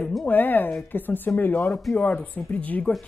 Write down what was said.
Não é questão de ser melhor ou pior, eu sempre digo aqui.